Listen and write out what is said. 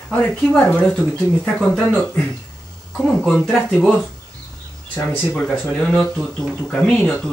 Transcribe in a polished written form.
Ahora, qué bárbaro esto que me estás contando. ¿Cómo encontraste vos, llámese por casualidad o no, tu camino,